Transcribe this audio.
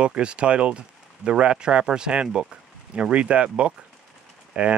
Book is titled The Rat Trapper's Handbook. You read that book, and